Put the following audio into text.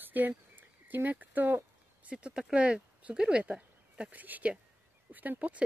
Prostě tím, jak si to takhle sugerujete, tak příště už ten pocit.